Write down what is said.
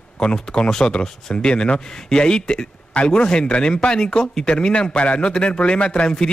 Con nosotros, ¿se entiende, no? Y ahí algunos entran en pánico y terminan, para no tener problema, transfiriendo.